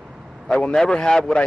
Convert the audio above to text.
I will never have what I